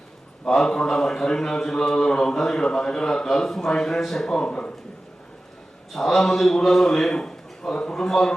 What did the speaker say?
బాల్కొండ, మరి కరీంనగర్ జిల్లాలో కూడా ఉన్నది. ఇక్కడ మా దగ్గర గల్ఫ్ మైగ్రెంట్స్ ఎక్కువ ఉంటారు. చాలా మంది ఊళ్ళలో లేరు, వాళ్ళ కుటుంబాలు.